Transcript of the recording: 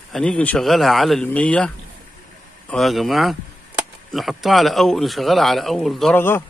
هنيجي نشغلها على 100 اهو يا جماعة، نحطها على أول، نشغلها على أول درجة.